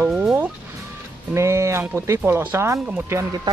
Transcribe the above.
Ini yang putih polosan, kemudian kita